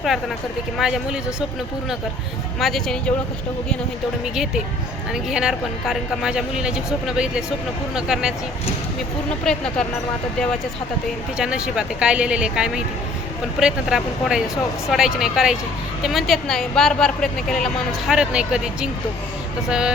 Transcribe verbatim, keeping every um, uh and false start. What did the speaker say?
प्रार्थना करते की माझ्या मुलीचं स्वप्न पूर्ण कर. माझ्याच्याने जेवढं कष्ट हो घेणं होईल तेवढं मी घेते आणि घेणार पण, कारण का माझ्या मुलीने जे स्वप्न बघितले, स्वप्न पूर्ण करण्याची मी पूर्ण प्रयत्न करणार. मग आता देवाच्याच हातात आहे, तिच्या नशिबात आहे, काय लिहिलेलं आहे काय माहिती, पण प्रयत्न तर आपण कोडायचे सो सोडायचे नाही, करायचे. ते म्हणतात नाही, बार बार प्रयत्न केलेला माणूस हारत नाही कधी, जिंकतो. तसं.